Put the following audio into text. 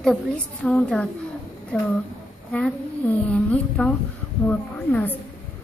The police told us that he and his dog were partners.